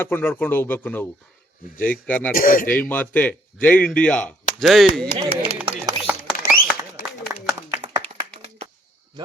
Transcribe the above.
ಕೊಂಡಾಡ್ಕೊಂಡು ಹೋಗ್ಬೇಕು ನಾವು. ಜೈ ಕರ್ನಾಟಕ, ಜೈ ಮಾತೆ, ಜೈ ಇಂಡಿಯಾ. ಜೈ.